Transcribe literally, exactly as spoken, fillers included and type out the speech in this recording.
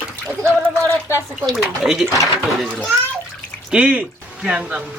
ওইদিকে বলে বড় একটা আছে কই না। এই যে কি? ট্যাংরা।